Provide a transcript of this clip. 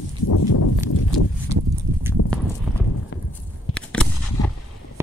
(no speech)